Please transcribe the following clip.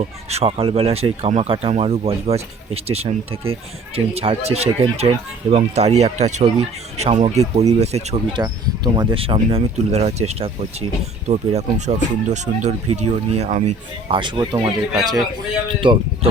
সকালবেলা সেই কামাকাটামারু বজবজ স্টেশন থেকে ট্রেন ছাড়ছে, সেকেন্ড ট্রেন, এবং তারই একটা ছবি, সামগ্রিক পরিবেশের ছবিটা তোমাদের সামনে আমি তুলে ধরার চেষ্টা করছি। তো এরকম সব সুন্দর সুন্দর ভিডিও নিয়ে আমি আসবো তোমাদের কাছে। তো।